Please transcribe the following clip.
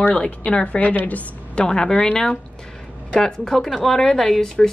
Like in our fridge, I just don't have it right now. Got some coconut water that I use for